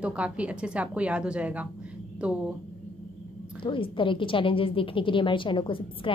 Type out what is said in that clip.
तो काफ़ी अच्छे से आपको याद हो जाएगा। तो इस तरह के चैलेंजेस देखने के लिए हमारे चैनल को सब्सक्राइब।